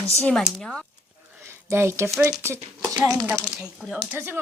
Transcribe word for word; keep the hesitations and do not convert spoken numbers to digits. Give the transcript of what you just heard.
잠시만요. 네, 이렇게 Fruit Shine이라고 돼 있고요. 어, 죄송합니다.